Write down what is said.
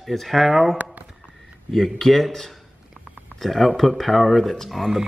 Is how you get the output power that's on the